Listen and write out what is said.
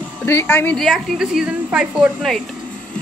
I mean reacting to Season 5 Fortnite.